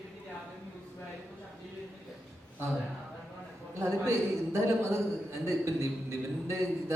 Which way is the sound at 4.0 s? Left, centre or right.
Right.